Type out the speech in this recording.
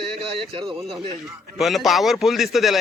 एक शरद होऊन जाऊ दे. पण पॉवरफुल दिसतं त्याला.